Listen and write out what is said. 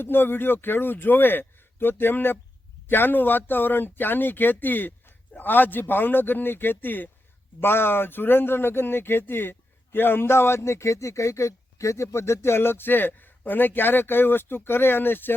નો video ખેડૂત જોવે તો તેમને ત્યાંનું વાતાવરણ, ત્યાંની ખેતી, આ જે ભાવનગરની ખેતી, સુરેન્દ્રનગરની ખેતી કે અમદાવાદની ખેતી, કઈ કઈ ખેતી પદ્ધતિ અલગ છે અને ક્યારે કઈ વસ્તુ કરે અને.